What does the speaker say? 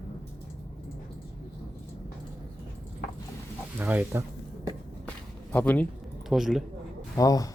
나가야겠다. 바쁘니? 도와줄래? 아.